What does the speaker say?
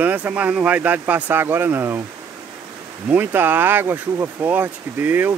Mas não vai dar de passar agora não. Muita água, chuva forte que deu.